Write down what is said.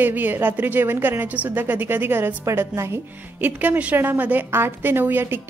रात्री जेवण करण्याची सुद्धा कधी कधी गरज पडत नाही. इतक्या मिश्रणामध्ये 8 ते 9 या टिक्की.